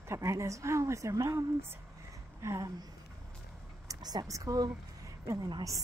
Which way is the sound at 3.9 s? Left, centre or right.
Right.